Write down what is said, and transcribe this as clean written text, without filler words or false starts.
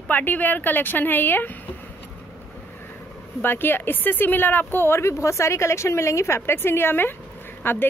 Party wear collection है ये। बाकी इससे सिमिलर आपको और भी बहुत सारी कलेक्शन मिलेंगी फैबटेक्स इंडिया में। आप देख।